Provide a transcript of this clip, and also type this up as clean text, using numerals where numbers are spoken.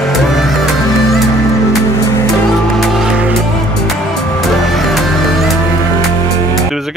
There was a